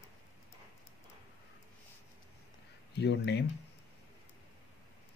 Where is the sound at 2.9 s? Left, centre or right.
Left.